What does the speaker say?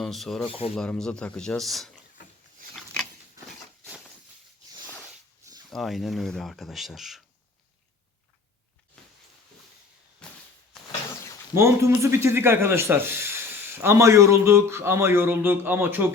Ondan sonra kollarımıza takacağız. Aynen öyle arkadaşlar. Montumuzu bitirdik arkadaşlar. Ama yorulduk, ama yorulduk, ama çok.